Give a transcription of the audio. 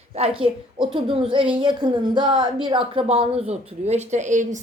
Belki oturduğunuz evin yakınında bir akrabanız oturuyor. İşte evli.